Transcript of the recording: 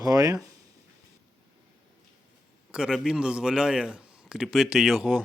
Карабін дозволяє кріпити його.